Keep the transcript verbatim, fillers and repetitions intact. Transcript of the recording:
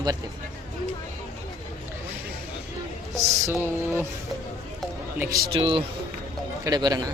ಬರ್ತೀವಿ. So next ಕಡೆ ಬರೋಣ.